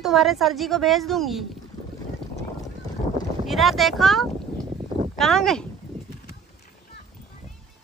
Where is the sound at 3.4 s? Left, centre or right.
Centre.